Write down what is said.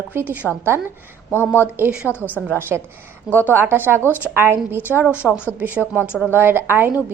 কৃতি সন্তান মোহাম্মদ এরশাদ হোসেন রাশেদ। গত ২৮ আগস্ট আইন, বিচার ও সংসদ বিষয়ক মন্ত্রণালয়ের আইন ও